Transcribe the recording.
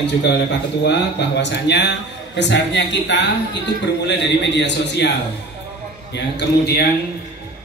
Juga oleh Pak Ketua bahwasanya besarnya kita itu bermula dari media sosial. Ya, kemudian.